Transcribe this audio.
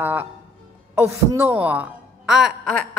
אופנוע.